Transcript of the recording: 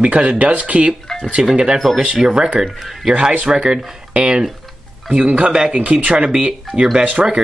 Because it does keep, let's see if we can get that focus, your record, your highest record, and you can come back and keep trying to beat your best record.